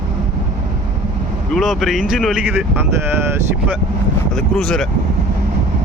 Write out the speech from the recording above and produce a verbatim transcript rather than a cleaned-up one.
இவ்வளோ பெரிய இன்ஜின் வலிக்குது அந்த ஷிப்பை, அந்த க்ரூசரை.